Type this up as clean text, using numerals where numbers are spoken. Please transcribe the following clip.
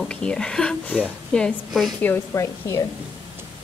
Here. Yeah. Yes, brachial is right here.